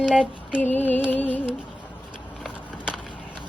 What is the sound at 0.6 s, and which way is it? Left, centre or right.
Music, left.